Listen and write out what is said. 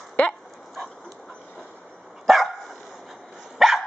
Yeah.